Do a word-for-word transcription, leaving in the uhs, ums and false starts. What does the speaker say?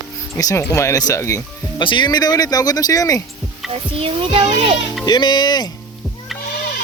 Gusto mo kumain ng saging. O si Yumi daw ulit. Nagutom si Yumi. O, si Yumi daw ulit. Yumi!